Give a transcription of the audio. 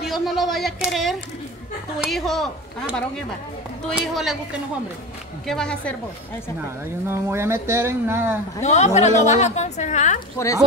Dios no lo vaya a querer, tu hijo, ah, varón Eva, tu hijo le gusten los hombres. ¿Qué vas a hacer vos a esa Nada, yo no me voy a meter en nada. No, pero lo vas a aconsejar. Por eso.